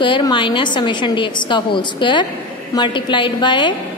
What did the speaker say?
Square minus summation dx का whole square multiplied by.